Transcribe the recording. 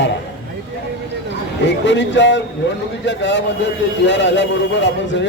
19च्या निवडणुकीच्या काळामध्ये ते GR आल्याबरोबर आपण सगळे.